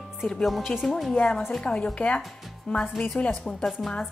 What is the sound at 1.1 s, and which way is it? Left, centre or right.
A woman's voice, left.